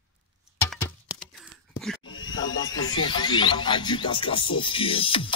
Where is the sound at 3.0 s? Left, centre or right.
Centre.